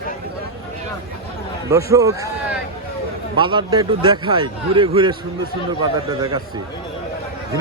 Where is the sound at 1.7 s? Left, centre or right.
Centre.